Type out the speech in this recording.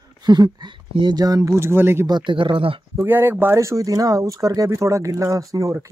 ये जानबूझ वाले की बातें कर रहा था, क्योंकि यार एक बारिश हुई थी ना, उस करके अभी थोड़ा गिल्ला सी हो रखी।